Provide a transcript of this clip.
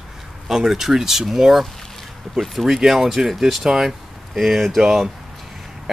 I'm going to treat it some more. I put 3 gallons in it this time, and